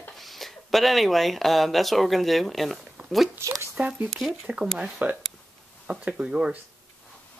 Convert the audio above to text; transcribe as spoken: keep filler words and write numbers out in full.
But anyway, um, that's what we're gonna do. And would you stop? You can't tickle my foot. I'll tickle yours.